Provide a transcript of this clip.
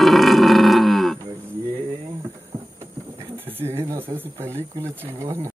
Oye. Este sí vino a hacer su película chingona.